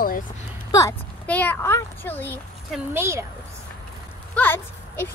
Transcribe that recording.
But they are actually tomatoes. But if